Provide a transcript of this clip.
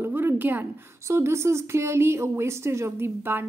Over again. So this is clearly a wastage of the bandwidth.